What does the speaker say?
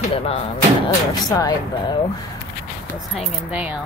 Put it on the other side though. It's hanging down.